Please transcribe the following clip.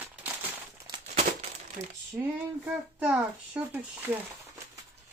Печенька. Так, що тут ще?